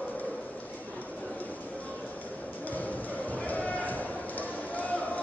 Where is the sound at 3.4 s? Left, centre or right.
Left.